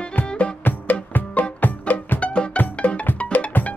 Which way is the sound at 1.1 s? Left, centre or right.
Left.